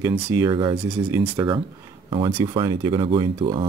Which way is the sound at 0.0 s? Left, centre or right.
Centre.